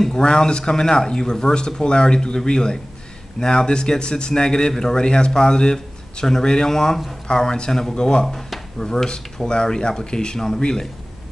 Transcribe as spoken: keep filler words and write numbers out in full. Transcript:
Ground is coming out. You reverse the polarity through the relay. Now this gets its negative. It already has positive. Turn the radio on, power antenna will go up. Reverse polarity application on the relay.